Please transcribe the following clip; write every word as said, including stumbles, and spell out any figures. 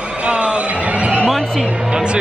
Um, Muncie. Muncie.